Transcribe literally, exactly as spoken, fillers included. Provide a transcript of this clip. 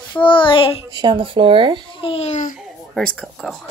Floor. Is she on the floor? Yeah. Where's Coco?